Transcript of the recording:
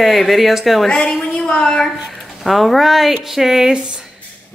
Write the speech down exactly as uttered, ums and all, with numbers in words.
Okay, video's going. Ready when you are. All right, Chase.